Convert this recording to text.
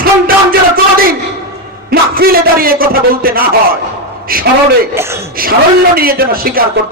সন্তান যেন কোনোদিন মাহফিলে দাঁড়িয়ে কথা বলতে না হয়, সরলে সারল্য নিয়ে যেন স্বীকার করতে।